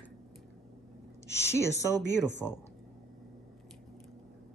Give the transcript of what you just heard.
She is so beautiful.